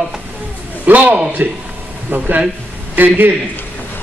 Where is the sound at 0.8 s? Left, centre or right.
Right.